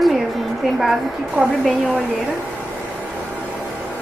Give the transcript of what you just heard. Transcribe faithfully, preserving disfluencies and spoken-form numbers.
Mesmo. Tem base que cobre bem a olheira.